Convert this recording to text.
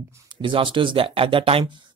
disasters that at that time.